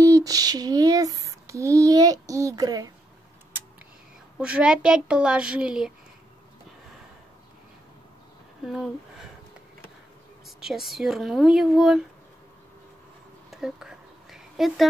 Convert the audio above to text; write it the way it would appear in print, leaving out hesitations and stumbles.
Логические игры. Уже опять положили. Ну, сейчас верну его. Так. Это.